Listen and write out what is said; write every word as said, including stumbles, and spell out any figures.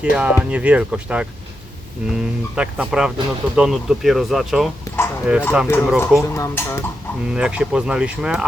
A nie wielkość, tak? Mm, Tak naprawdę no to Donut dopiero zaczął e, Tak, ja w tamtym dopiero roku. Zaczynam, tak. mm, jak się poznaliśmy.